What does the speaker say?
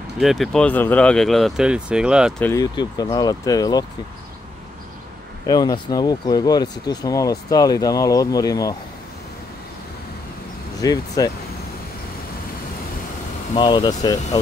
Lijepi pozdrav, drage gledateljice i gledatelji YouTube kanala TV Loki. Evo nas na Vukovoj Gorici, tu smo malo stali da malo odmorimo živce, malo da se